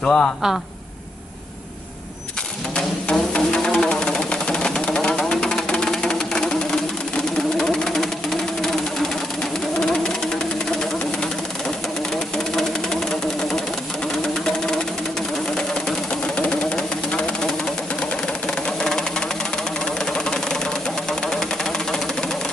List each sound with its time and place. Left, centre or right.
0.0 s a man's voice: centre
2.7 s music: centre
7.5 s engine: centre
16.3 s vehicle: left